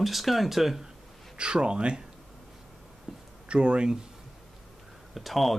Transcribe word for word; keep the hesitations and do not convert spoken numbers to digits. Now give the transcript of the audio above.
I'm just going to try drawing a target.